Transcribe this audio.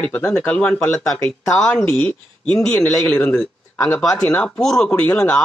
பார்த்தா அந்த கல்வான் பள்ளத்தாக்கை தாண்டி இந்திய நிலைகள் இருந்தது. அங்க பாத்தீங்கன்னா பூர்வ குடிகள் அங்க.